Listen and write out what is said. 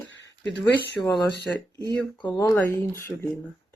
Підвищувалося, і вколола їй інсуліна.